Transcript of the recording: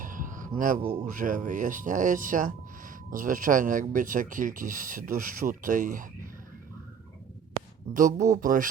Небо вже виясняється. Звичайно, якби ця кількість дощу та й добу пройшла.